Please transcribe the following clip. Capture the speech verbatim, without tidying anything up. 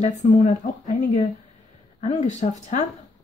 Letzten Monat auch einige angeschafft habe.